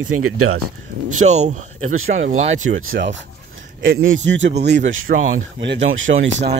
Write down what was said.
Anything it does. So if it's trying to lie to itself, it needs you to believe it's strong when it don't show any sign.